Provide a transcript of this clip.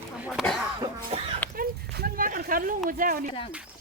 มันว่ากันคันลุงเจ้านี่จัง